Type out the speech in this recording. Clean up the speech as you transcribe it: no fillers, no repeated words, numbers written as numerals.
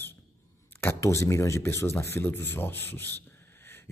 14 milhões de pessoas na fila dos ossos.